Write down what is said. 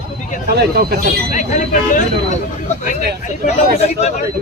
चला चौकात चला.